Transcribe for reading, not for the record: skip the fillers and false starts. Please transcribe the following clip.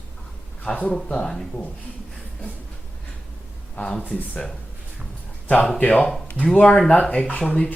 가소롭다 아니고, 아, 아무튼 있어요. 자, 볼게요. You are not actually.